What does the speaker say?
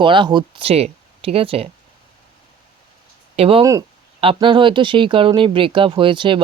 করা হচ্ছে, ঠিক আছে? এবং আপনার হয়তো সেই কারণেই ব্রেকআপ হয়েছে।